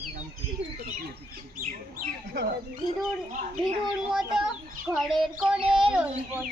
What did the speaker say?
ভীরুর মতো ঘরের কোণে রইব।